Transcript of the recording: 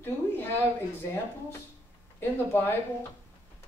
Do we have examples in the Bible?